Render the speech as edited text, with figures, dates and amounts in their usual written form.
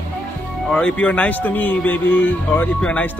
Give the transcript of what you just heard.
Or if you're nice to me, baby, or if you're nice to